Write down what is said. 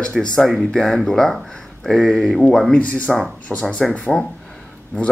Acheté 100 unités à 1 dollar ou à 1665 francs. Vous